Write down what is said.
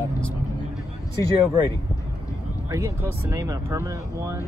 CJ O'Grady. Are you getting close to naming a permanent one?